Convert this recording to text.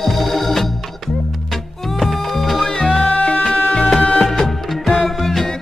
Ooh, yeah.